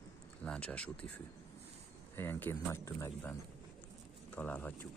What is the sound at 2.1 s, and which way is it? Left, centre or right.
Speech, centre.